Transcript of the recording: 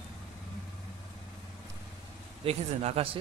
দেখেছেন আকাশে?